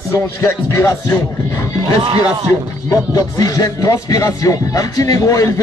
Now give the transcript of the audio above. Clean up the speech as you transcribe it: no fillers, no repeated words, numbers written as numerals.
Jusqu'à expiration, respiration, manque d'oxygène, transpiration. Un petit négro élevé.